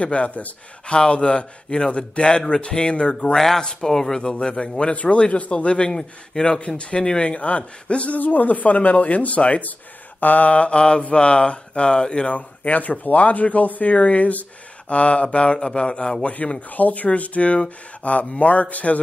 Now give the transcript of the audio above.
About this, how the dead retain their grasp over the living, when it's really just the living, continuing on. This is one of the fundamental insights of anthropological theories about what human cultures do. Marx has